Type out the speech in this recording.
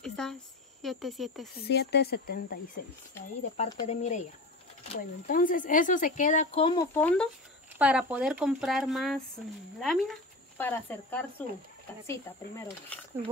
Está 776. 776, ahí de parte de Mireya. Bueno, entonces eso se queda como fondo para poder comprar más lámina para acercar su casita primero.